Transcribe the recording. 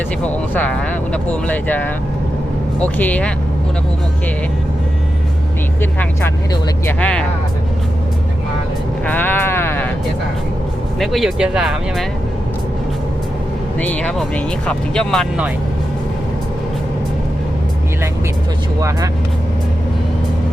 16 องศา อุณหภูมิเลยจะโอเคฮะ อุณหภูมิโอเค นี่ขึ้นทางชันให้ดูเลยเกียร์5 ยังมาเลย เกียร์3 นึกว่าอยู่เกียร์3ใช่ไหม นี่ครับผมอย่างนี้ขับถึงจะมันหน่อย มีแรงบิดชัวร์ๆฮะ